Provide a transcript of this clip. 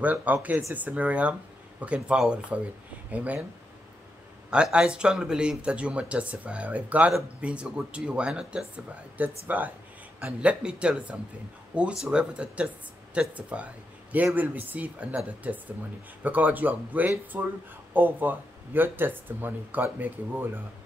Well, okay, Sister Miriam, looking forward for it. Amen. I strongly believe that you must testify. If God has been so good to you, why not testify? Testify. And let me tell you something. Whosoever that testify, they will receive another testimony. Because you are grateful over your testimony, God make a ruler.